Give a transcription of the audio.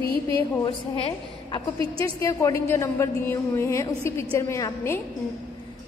3 पे हॉर्स है। आपको पिक्चर्स के अकॉर्डिंग जो नंबर दिए हुए हैं उसी पिक्चर में आपने।